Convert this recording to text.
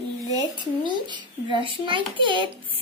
Let me brush my teeth.